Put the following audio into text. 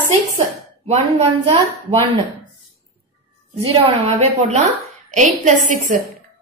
6 1 1 are 1 0 நம்ம அப்படியே போடலாம். 8 plus 6.